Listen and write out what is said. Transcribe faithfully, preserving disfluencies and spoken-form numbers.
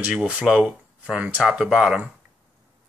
Energy will flow from top to bottom.